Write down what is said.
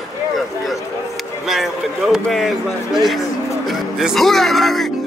Yeah. Man, with no man's like this. Who that, baby?